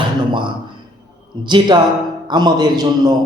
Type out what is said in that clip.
রাহনুমা, যেটা আমাদের জন্য।